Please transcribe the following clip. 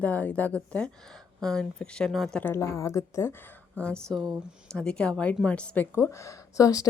ಇದಾಗುತ್ತೆ, ಇನ್ಫೆಕ್ಷನ್ನು ಆ ಥರ ಎಲ್ಲ ಆಗುತ್ತೆ. ಸೊ ಅದಕ್ಕೆ ಅವಾಯ್ಡ್ ಮಾಡಿಸ್ಬೇಕು. ಸೊ ಅಷ್ಟೇ.